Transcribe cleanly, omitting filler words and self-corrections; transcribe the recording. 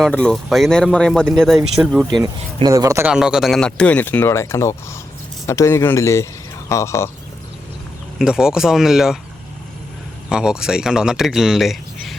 ഉണ്ടല്ലോ, വൈകുന്നേരം പറയുമ്പോൾ അതിന്റേതായ വിഷ്വൽ ബ്യൂട്ടിയാണ്. പിന്നെ ഇവിടുത്തെ കണ്ടോക്കെ അങ്ങനെ നട്ട് കഴിഞ്ഞിട്ടുണ്ട്. ഇവിടെ കണ്ടോ, നട്ട് കഴിഞ്ഞിട്ടുണ്ടല്ലേ. ആഹാ, എന്താ ഫോക്കസ് ആവുന്നില്ല. ആ, ഫോക്കസ് ആയി. കണ്ടോ, നട്ടിരിക്കുന്നില്ലേ.